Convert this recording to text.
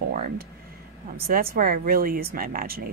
Formed. So that's where I really used my imagination.